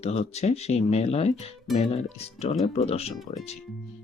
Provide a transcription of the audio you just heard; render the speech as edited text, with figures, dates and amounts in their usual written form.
হচ্ছে সেই মেলায় মেলার স্টলে প্রদর্শন করেছি।